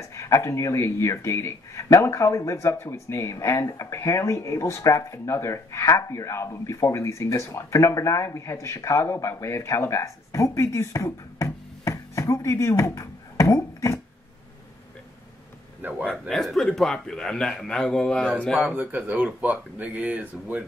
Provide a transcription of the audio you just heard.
After nearly a year of dating. Melancholy lives up to its name, and apparently Abel scrapped another, happier album before releasing this one. For number 9, we head to Chicago by way of Calabasas. Whoopie dee scoop. Scoop dee dee whoop. Whoop dee. No, that's pretty popular. I'm not gonna lie on that. It's popular because of who the fuck the nigga is and what.